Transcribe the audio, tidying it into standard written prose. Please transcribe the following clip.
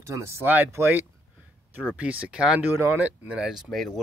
On the slide plate, threw a piece of conduit on it, and then I just made a little